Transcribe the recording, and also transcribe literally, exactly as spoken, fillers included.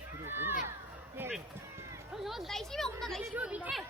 네. 나 이십이 온다. 나 이십이 밑에.